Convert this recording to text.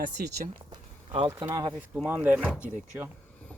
için altına hafif duman vermek gerekiyor.